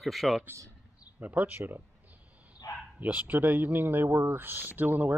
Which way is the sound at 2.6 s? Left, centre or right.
Left.